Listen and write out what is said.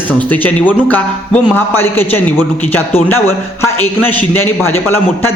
संस्थेच्या निवडणुका व महापालिकेच्या निवडणुकीच्या तोंडावर हा एकनाथ शिंदे आणि भाजपाला मोठा.